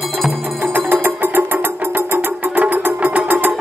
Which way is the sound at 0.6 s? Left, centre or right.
Right.